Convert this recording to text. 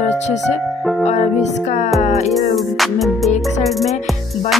अच्छे से। और अभी इसका ये मैं बैक साइड में बन।